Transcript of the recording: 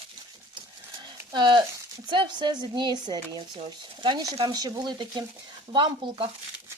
Це все з однієї серії. Оці ось. Раніше там ще були такі в ампулках.